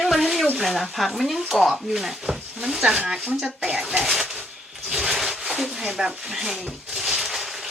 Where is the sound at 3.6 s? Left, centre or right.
Right.